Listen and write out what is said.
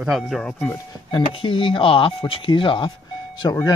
Without the door open, and the key off, which key's off. So what we're going